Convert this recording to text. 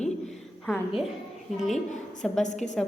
ಹಾಗೆ ಇಲ್ಲಿ ಸಬ್ಬಸಿಗೆ ಸೊಪ್ಪು.